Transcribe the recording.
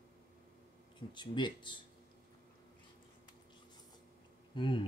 Kimchi meat.